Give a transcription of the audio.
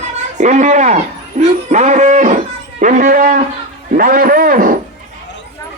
India, Bangladesh, India, Bangladesh.